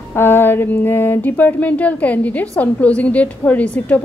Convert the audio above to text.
R departmental candidates on closing date for receipt of